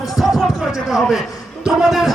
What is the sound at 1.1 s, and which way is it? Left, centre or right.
A man's voice, centre.